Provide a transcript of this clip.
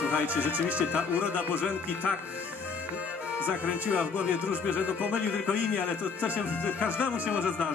Słuchajcie, rzeczywiście ta uroda Bożenki tak zakręciła w głowie drużbie, że to pomylił tylko imię, ale to się każdemu się może zdarzyć.